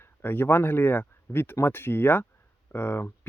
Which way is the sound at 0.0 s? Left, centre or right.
Left.